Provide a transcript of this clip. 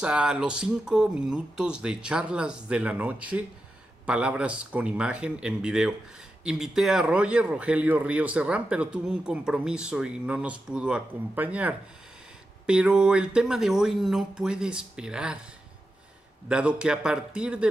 A los 5 minutos de Charlas de la Noche, palabras con imagen en video. Invité a Rogelio Ríos Herrán, pero tuvo un compromiso y no nos pudo acompañar. Pero el tema de hoy no puede esperar, dado que a partir de